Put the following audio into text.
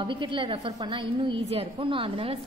விக்கெட்டில் refer பண்ணால் இன்னும் ஈஸியாக இருக்கும். நான் அதனால.